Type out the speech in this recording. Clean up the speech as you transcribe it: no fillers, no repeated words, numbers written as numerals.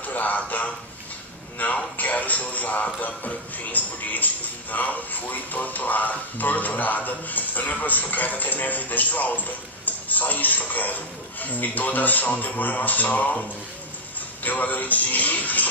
Torturada, não quero ser usada para fins políticos, não fui torturada. A única coisa que eu quero é ter minha vida de volta. Só isso que eu quero. E toda ação tem uma reação. Eu agredi.